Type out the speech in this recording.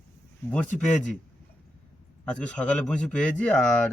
বড়শি পেয়েছি আজকে সকালে, বড়শি পেয়েছি। আর।